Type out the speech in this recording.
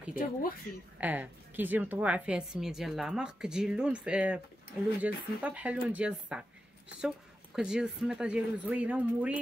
حتى هو خفيف. كيجي مطبوعة فيها السمية ديال la marque، كتجي اللون ديال السمطه بحال اللون ديال ال sac، شفتوا؟ وكتجي السميطه ديالو زوينة ومريحه.